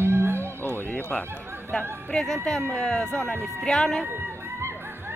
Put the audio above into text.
Oh, de departe. Da. Prezentăm zona nistreană.